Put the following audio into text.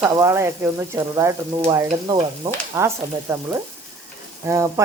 സവാളയൊക്കെ ഒന്ന് ചെറുതായിട്ടൊന്ന് വഴന്നു വന്നു. ആ സമയത്ത് നമ്മൾ